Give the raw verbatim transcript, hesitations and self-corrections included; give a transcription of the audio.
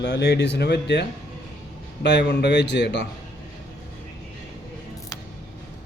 ലേഡീസിന് പറ്റിയ ഡയമണ്ട് കഴിച്ചു ചേട്ടാ.